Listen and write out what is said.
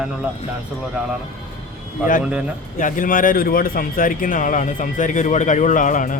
Chance ഉള്ള ഒരാളാണ്. അതുകൊണ്ട് തന്നെ അഖിൽ മാരാർ ഒരുപാട് സംസാരിക്കുന്ന ആളാണ്, സംസാരിക്കാൻ ഒരുപാട് കഴിവുള്ള ആളാണ്.